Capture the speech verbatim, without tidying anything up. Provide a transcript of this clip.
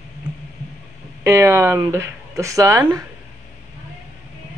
And the sun.